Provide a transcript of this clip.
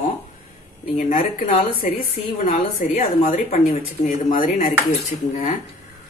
நீங்கள் நறுக்குனாலும் சரி சீவுனாலும் சரி அது மாதிரி பண்ணி வச்சுக்கோங்க. இது மாதிரி நறுக்கி வச்சுக்கோங்க.